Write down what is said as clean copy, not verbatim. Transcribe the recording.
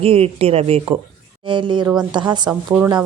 ಇಟ್ಟಿರಬೇಕು. ಮನೆಯಲ್ಲಿ ಇರುವಂತಹ ಸಂಪೂರ್ಣ.